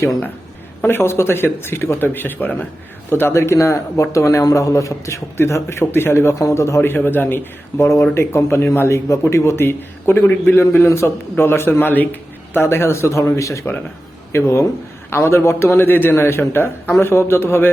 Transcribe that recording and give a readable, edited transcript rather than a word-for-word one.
না। মানে সহজ কথায় সে সৃষ্টিকর্তা বিশ্বাস করে না। তো যাদের কিনা বর্তমানে আমরা হলো সবচেয়ে শক্তিশালী বা ক্ষমতাধর হিসেবে জানি, বড় বড় টেক কোম্পানির মালিক বা কোটিপতি, crore crore billion billions of ডলার্সের মালিক, তারা দেখা যাচ্ছে ধর্মে বিশ্বাস করে না। এবং আমাদের বর্তমানে যে জেনারেশনটা, আমরা স্বভাবগতভাবে।